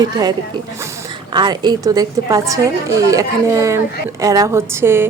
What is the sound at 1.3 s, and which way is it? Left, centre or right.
A woman's voice, right.